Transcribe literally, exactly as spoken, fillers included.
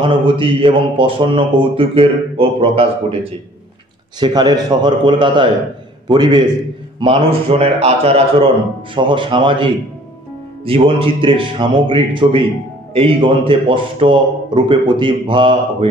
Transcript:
সহানুভূতি এবং প্রসন্ন কৌতুকের ও প্রকাশ ঘটেছে। সেকালের শহর কলকাতায় পরিবেশ, মানুষজনের আচার আচরণ সহ সামাজিক জীবনচিত্রের সামগ্রিক ছবি এই গ্রন্থে স্পষ্ট রূপে প্রতিভা হয়ে।